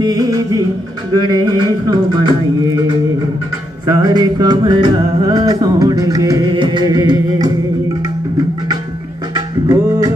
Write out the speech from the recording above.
जी गणेश नु मनाइए, सारे कमरा सोणगे।